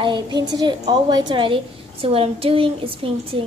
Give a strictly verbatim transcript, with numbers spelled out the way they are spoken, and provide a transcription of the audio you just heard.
I painted it all white already, so what I'm doing is painting.